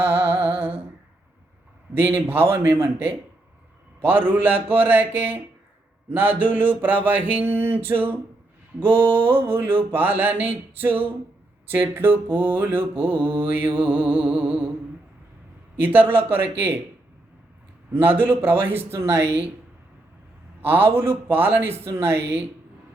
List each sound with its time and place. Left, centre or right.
0.1 s humming: right
1.9 s mantra: right
4.0 s mantra: right
15.8 s mantra: right
17.9 s mantra: right
20.6 s mantra: right